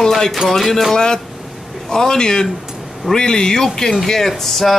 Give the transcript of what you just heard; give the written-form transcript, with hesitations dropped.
Like onion a lot. Onion, really, you can get some.